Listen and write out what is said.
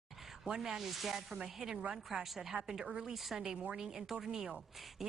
One man is dead from a hit-and-run crash that happened early Sunday morning in Tornillo. The